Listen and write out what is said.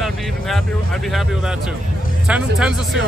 I'd be even happier. I'd be happy with that too. 10's the ceiling.